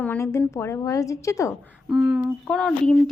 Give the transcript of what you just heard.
অনেকদিন পরে ভয়েস দিচ্ছি তো, কোনো ডিম।